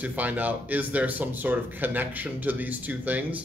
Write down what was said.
To find out, is there some sort of connection to these two things?